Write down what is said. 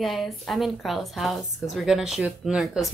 Guys, I'm in Carl's house because we're gonna shoot Norco's.